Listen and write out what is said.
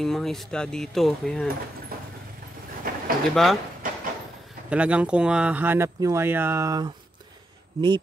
Mga isda dito. Ayan. O, diba? Talagang kung hanap nyo ay